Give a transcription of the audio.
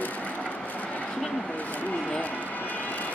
시간이 거의 됐는데.